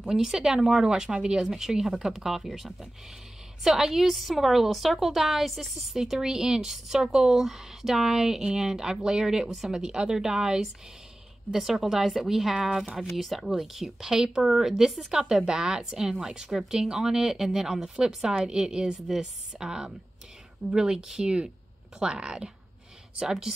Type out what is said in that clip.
When you sit down tomorrow to watch my videos, make sure you have a cup of coffee or something. So I used some of our little circle dies. This is the 3-inch circle die, and I've layered it with some of the other dies, the circle dies that we have. I've used that really cute paper. This has got the bats and like scripting on it. And then on the flip side, it is this really cute plaid. So I've just